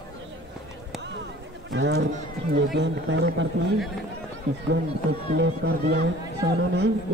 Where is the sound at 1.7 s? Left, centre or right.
Right.